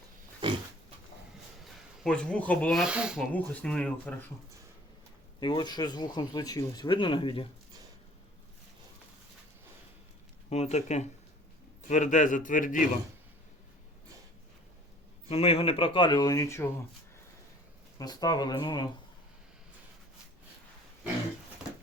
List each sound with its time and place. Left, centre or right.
1.6 s a sound: centre
2.5 s speech: centre
5.4 s speech: centre
10.5 s a man's voice: left
15.3 s speech: left
17.9 s speech: centre